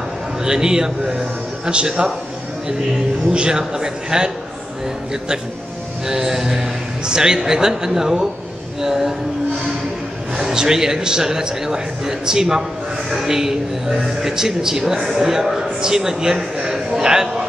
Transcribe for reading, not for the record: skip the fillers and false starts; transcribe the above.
غنية بالأنشطة الموجهة بطبيعة الحال للطفل. سعيد أيضا أنه الجمعية هذه اشتغلت على واحد التيمة اللي كتثير الانتباه، هي التيمة ديال العاب.